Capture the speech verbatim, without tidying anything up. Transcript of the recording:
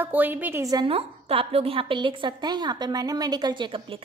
कोई भी रीज़न हो तो आप लोग यहाँ पे लिख सकते हैं। यहाँ पे मैंने मेडिकल चेकअप लिखा।